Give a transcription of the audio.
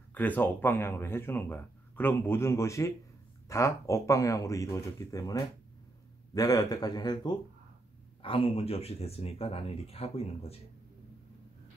그래서 억방향으로 해주는 거야. 그럼 모든 것이 다 억방향으로 이루어졌기 때문에 내가 여태까지 해도 아무 문제 없이 됐으니까 나는 이렇게 하고 있는 거지.